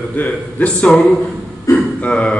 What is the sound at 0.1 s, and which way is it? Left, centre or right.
A man's voice, left.